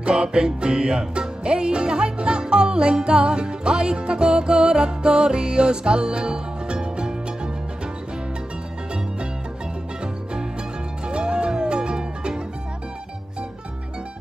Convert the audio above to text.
Penkkiä. Eikä haittaa ollenkaan, vaikka koko rattori ois kallellaan.